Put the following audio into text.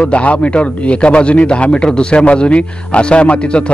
10 metre एका बाजूनी, 10 metre दुसऱ्या बाजूनी असा या मातीचा थर.